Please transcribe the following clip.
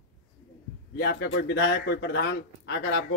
ये आपका कोई विधायक, कोई प्रधान आकर आपको।